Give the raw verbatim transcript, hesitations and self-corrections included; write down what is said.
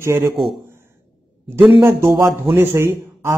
चेहरे को दिन में दो बार धोने से ही आप।